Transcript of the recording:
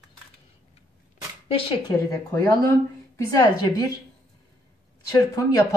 Ve şekeri de koyalım. Güzelce bir çırpım yapalım.